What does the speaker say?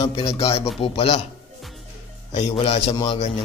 Ang pinagkaiba po pala ay wala sa mga ganyang.